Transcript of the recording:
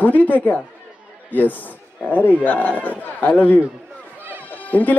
खुद ही थे क्या? यस। अरे यार, I love you. इनके लिए।